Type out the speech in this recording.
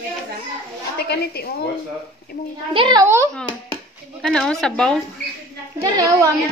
Ate kaniti oh. Dara oh. Oh. Kana oh, sabaw. Dara oh.